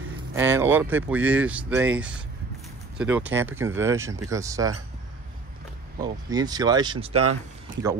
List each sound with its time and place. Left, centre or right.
0.3 s speech: centre
6.3 s speech: centre
7.2 s speech: right